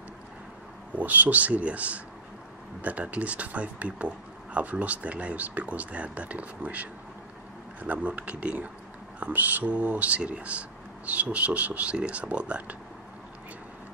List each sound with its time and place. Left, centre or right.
0.9 s speech: right